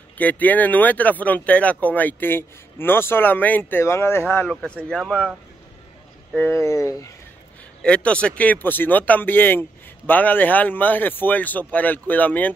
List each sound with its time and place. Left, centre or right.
0.2 s speech: left
3.8 s speech: left
4.8 s speech: centre
6.5 s speech: left
7.8 s speech: centre